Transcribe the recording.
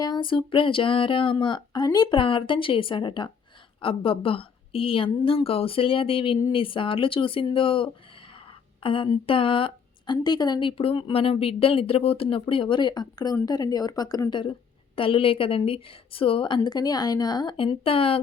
సుప్రజారామ అని ప్రార్థన చేశాడట. అబ్బబ్బా! ఈ అందం కౌసల్యాదేవి ఎన్నిసార్లు చూసిందో. అదంతా అంతే కదండీ! ఇప్పుడు మనం బిడ్డలు నిద్రపోతున్నప్పుడు ఎవరు అక్కడ ఉంటారండి? ఎవరు పక్కన ఉంటారు? తల్లులే కదండీ! సో, అందుకని ఆయన ఎంత